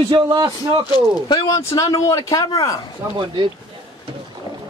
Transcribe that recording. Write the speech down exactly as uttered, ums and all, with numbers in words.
Your last snorkel. Who wants an underwater camera? Someone did.